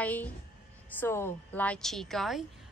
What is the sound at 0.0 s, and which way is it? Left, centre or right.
A woman's voice, centre.